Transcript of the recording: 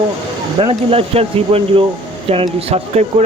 Banerjee lifestyle 3.0 চ্যানেলটি subscribe করে।